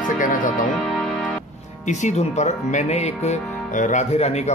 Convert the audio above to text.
से कहना चाहता हूँ, इसी धुन पर मैंने एक राधे रानी का।